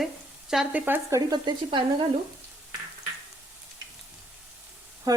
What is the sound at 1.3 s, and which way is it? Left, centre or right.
Speech, right.